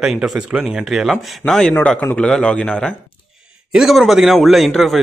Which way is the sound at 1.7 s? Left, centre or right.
Left.